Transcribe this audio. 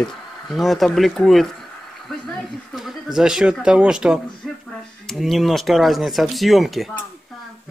Но это бликует за счет того, что немножко разница в съемке.